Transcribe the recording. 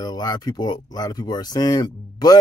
A lot of people are saying, but